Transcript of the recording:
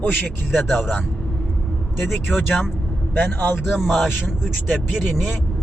O şekilde davran. Dedi ki hocam ben aldığım maaşın üçte birini